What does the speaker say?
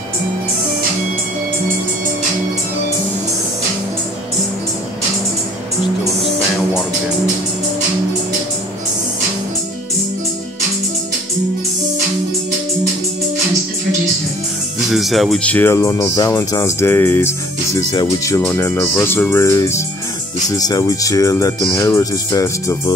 Still in the span water bender. This is how we chill on the Valentine's days. This is how we chill on anniversaries. This is how we chill at them heritage festivals.